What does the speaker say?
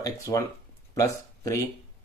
X1 plus 3.